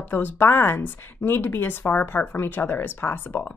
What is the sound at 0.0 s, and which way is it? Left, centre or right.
Speech, left.